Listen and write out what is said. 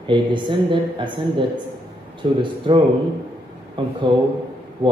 He ascended to the throne Angkor.